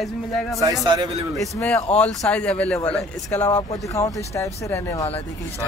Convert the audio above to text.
भी मिल जाएगा भैया, साइज सारे अवेलेबल है। इसमें all size available है। इसके अलावा आपको दिखाऊं तो इस टाइप से रहने वाला है। देखिए इस टाइप।